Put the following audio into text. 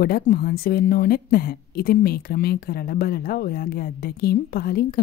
ගොඩක් මහන්සි වෙන්න ඕනෙත් නැහැ. ඉතින් මේ ක්‍රමය කරලා බලලා ඔයාගේ අත්දැකීම් පහලින්.